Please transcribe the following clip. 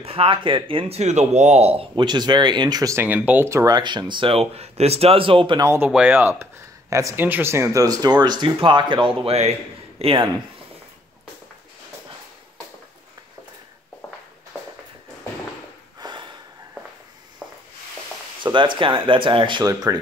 Pocket into the wall, which is very interesting in both directions. So this does open all the way up. That's interesting that those doors do pocket all the way in. So that's actually pretty